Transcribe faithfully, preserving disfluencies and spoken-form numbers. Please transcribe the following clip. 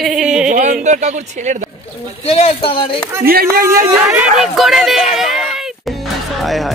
জয়ন্তর কাকুর ছেলের। নিয়ে নিয়ে নিয়ে। আরে ঠিক করে দে। হায় হায়।